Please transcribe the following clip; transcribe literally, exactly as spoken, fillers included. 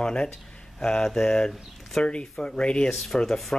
On it. Uh, the thirty foot radius for the front.